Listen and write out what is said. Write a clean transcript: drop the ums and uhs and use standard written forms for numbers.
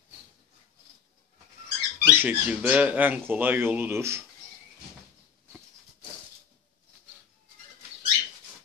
Bu şekilde en kolay yoludur.